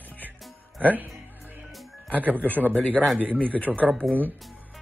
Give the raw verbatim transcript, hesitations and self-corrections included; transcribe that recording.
Eh? Anche perché sono belli grandi e mica c'ho il crapun.